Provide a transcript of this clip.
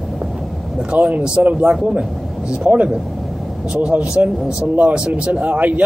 They're calling him the son of a black woman. This is part of it. Rasulullah said,